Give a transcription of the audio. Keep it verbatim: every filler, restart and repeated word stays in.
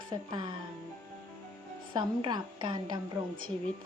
สตางค์สำหรับการดำรงชีวิต